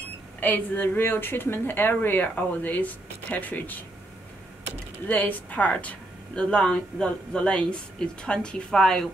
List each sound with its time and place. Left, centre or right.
0.4 s a woman's voice: left
5.0 s a woman's voice: left